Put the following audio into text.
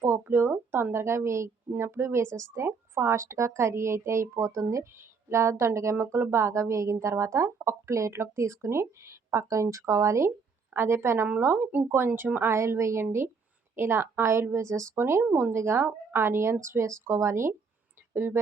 పోపులు తొందరగా వేగినప్పుడు వేసేస్తే ఫాస్ట్గా కర్రీ అయితే అయిపోతుంది. ఇలా దొండకాయ ముక్కలు బాగా వేగిన తర్వాత ఒక ప్లేట్లోకి తీసుకుని పక్కన ఉంచుకోవాలి. అదే పెనంలో ఇంకొంచెం ఆయిల్ వేయండి. ఇలా ఆయిల్ వేసేసుకొని ముందుగా ఆనియన్స్ వేసుకోవాలి. ఉల్లిపాయ.